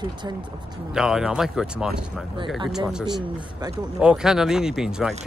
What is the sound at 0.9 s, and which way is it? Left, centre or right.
A man's voice, centre.